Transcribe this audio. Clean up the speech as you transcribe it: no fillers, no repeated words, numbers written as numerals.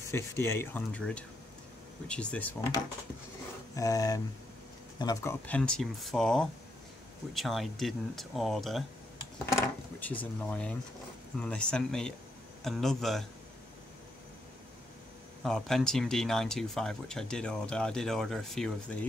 5800, which is this one. And I've got a Pentium 4, which I didn't order, which is annoying. And then they sent me another Pentium D925, which I did order. I did order a few of these.